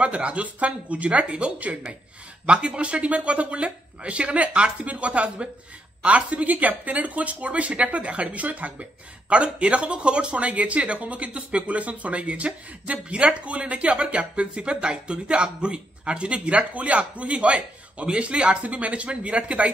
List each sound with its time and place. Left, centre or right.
0.0 s speech: right